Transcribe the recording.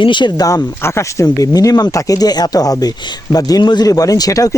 জিনিসের দাম আকাশচুম্বী, মিনিমাম থাকে যে এত হবে, বা দিনমজুরি বলেন সেটাও।